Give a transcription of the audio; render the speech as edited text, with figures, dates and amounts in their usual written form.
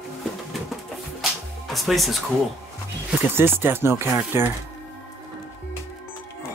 This place is cool. Look at this Death Note character.